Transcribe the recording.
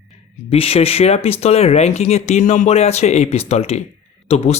বিশ্বের সেরা পিস্তলের র্যাঙ্কিংয়ে 3 নম্বরে আছে এই পিস্তলটি। তো।